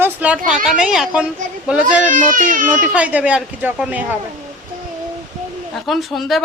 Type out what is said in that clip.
Slot ফাঁকা নেই এখন, বলেছে নোটিফাই দেবে আর কি যখন এ হবে। এখন সন্ধে।